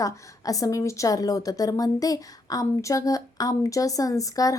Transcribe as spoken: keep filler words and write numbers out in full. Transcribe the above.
असं मी विचारलं होतं. तर म्हणते आमच्या घ आमच्या संस्कार.